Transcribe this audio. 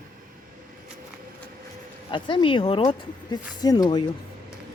А це мій город під стіною.